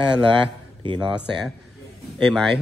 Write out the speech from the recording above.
LA thì nó sẽ êm ái.